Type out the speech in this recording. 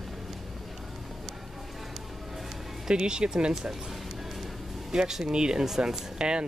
Dude, you should get some incense. You actually need incense and